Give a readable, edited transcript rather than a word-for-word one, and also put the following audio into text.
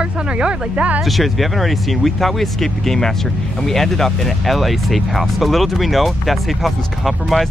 On our yard like that. So Sharers, if you haven't already seen, we thought we escaped the Game Master and we ended up in an LA safe house. But little did we know, that safe house was compromised.